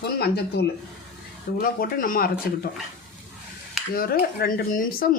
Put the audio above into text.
Spoon மஞ்சத்தூள் இவ்வளோ போட்டு நம்ம அரைச்சிக்கிட்டோம். இது ஒரு 2 நிமிஷம்.